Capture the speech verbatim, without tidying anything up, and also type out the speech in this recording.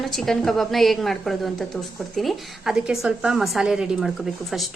Chicken ಕಬಾಬ್ನ ಹೇಗೆ ಮಾಡ್ಕೊಳ್ಳೋದು ಅಂತ ತೋರಿಸ್ಕೊಡ್ತೀನಿ. ಅದಕ್ಕೆ ಸ್ವಲ್ಪ ಮಸಾಲೆ ರೆಡಿ ಮಾಡ್ಕೋಬೇಕು ಫಸ್ಟು.